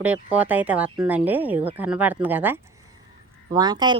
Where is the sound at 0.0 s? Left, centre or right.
Centre.